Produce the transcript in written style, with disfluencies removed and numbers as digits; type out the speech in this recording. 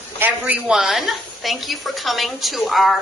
Everyone, thank you for coming to our